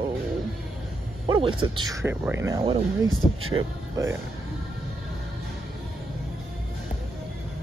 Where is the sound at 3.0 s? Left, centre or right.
Right.